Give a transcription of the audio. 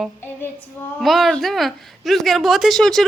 Evet var. Var değil mi? Rüzgar, bu ateş ölçeri.